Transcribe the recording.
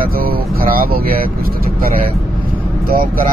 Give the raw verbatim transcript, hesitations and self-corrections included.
तो ख़राब हो गया है, कुछ तो चक्कर है। तो अब करा।